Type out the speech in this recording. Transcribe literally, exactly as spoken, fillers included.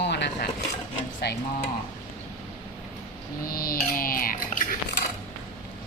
นะคะนมใส่หม้อ นี่แน่